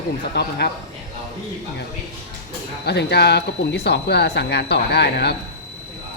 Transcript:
ปุ่ม stop นะครับ นี่ครับ เราถึงจะกดปุ่มที่ 2 เพื่อสั่งงานต่อได้นะครับ